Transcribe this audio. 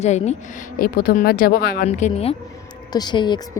যাইনি, এই প্রথমবার যাব বাবানকে নিয়ে। তো সেই।